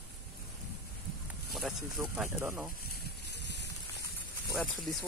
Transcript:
What does it look like? I don't know. Where to this.